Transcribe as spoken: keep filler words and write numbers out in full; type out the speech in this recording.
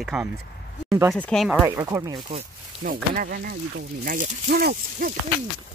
It comes. Buses came. All right, record me, record. No, when I run out, you go with me. Not yet. No, no, no, please.